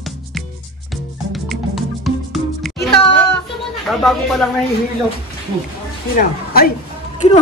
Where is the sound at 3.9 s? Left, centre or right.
Centre.